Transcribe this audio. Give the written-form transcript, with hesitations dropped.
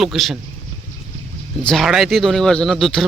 Location. झाड आहे ती दोन्ही बाजूनं दुथर.